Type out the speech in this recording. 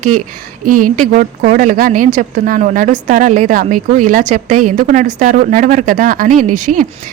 ఈ ఇంటి కోడలుగా నేను చెప్తున్నాను, నడుస్తారా లేదా? మీకు ఇలా చెప్తే ఎందుకు నడుస్తారు, నడవరు కదా అని నిషి.